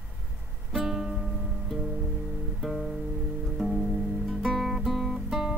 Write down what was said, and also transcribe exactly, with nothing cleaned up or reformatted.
(no speech)